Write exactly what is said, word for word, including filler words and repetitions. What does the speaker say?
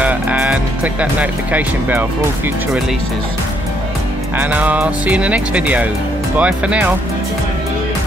And click that notification bell for all future releases. And I'll see you in the next video. Bye for now.